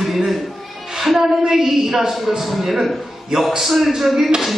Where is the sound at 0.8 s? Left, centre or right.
Centre.